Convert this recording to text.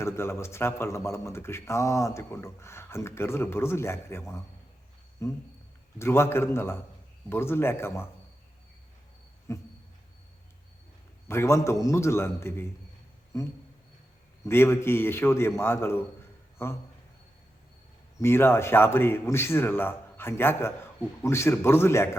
ಕರೆದಲ್ಲ ವಸ್ತ್ರಾಪಹರಣ ಮಾಡಂಬಂದು ಕೃಷ್ಣ ಅಂತಿಕೊಂಡು ಹಂಗೆ ಕರೆದ್ರೆ ಬರೋದಿಲ್ಲ ಯಾಕ್ರಿ ಅವ? ಧ್ರುವ ಕರೆದ್ನಲ್ಲ, ಬರೋದಿಲ್ಲ ಯಾಕಮ್ಮ? ಭಗವಂತ ಉಣ್ಣುದಿಲ್ಲ ಅಂತೀವಿ. ದೇವಕಿ ಯಶೋದೆಯ ಮಾಗಳು, ಮೀರಾ ಶಾಬರಿ ಉಣಿಸಿದ್ರಲ್ಲ, ಹಂಗೆ ಯಾಕೆ ಉಣಿಸಿದ್ರೆ ಬರೋದಿಲ್ಲ ಯಾಕ?